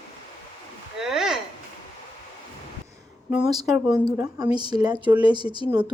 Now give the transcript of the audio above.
হ্যাঁ। নমস্কার বন্ধুরা, আমি শিলা চলে এসেছি নতুন।